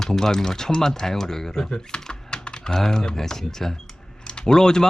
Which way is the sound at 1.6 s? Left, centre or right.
Left.